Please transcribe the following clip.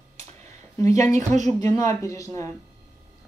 Но я не хожу, где набережная.